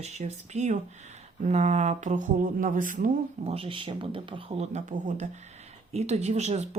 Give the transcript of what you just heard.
Ще вспію на весну, може, ще буде прохолодна погода. І тоді вже.